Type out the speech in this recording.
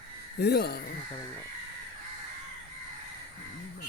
Iya.